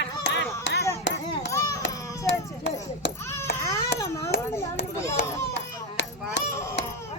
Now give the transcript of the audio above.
சரி சரி.